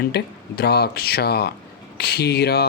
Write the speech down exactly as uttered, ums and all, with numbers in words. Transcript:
అంటే ద్రాక్ష, ఖీరా.